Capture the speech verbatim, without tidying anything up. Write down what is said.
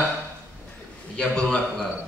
Я был на кладбище.